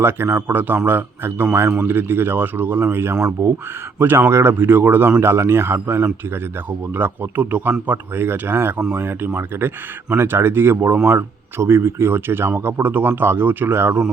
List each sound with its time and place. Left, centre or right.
0.0 s a man's voice: right